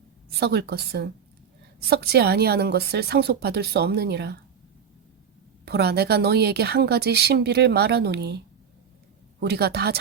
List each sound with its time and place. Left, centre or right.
0.3 s a woman's voice: right
5.6 s a woman's voice: right
9.4 s a woman's voice: right